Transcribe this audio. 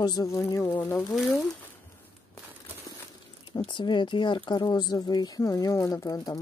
Розовую неоновую. Цвет ярко-розовый, ну, неоновый, он там.